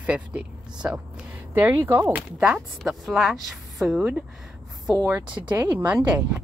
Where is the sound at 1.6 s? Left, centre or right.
Right.